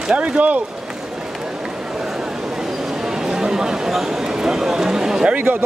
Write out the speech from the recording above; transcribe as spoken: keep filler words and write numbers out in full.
There we go. There we go.